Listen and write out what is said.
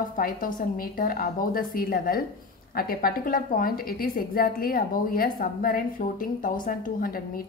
Of 5000 meter above the sea level. At a particular point, it is exactly above a submarine floating 1200 meter.